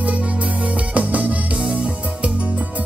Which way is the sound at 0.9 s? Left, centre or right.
Right.